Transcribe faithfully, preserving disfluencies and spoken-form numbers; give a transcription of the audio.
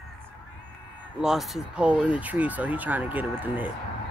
Lost his pole in the tree, so he's trying to get it with the net.